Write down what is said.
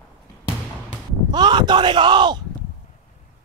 Ah, Donegal!